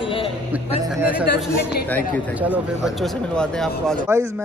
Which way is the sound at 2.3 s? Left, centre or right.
Centre.